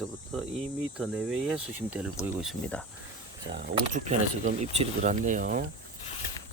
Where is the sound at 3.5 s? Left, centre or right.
Right.